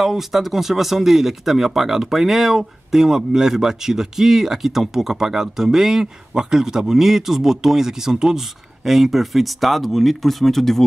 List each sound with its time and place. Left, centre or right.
0.0 s speech: centre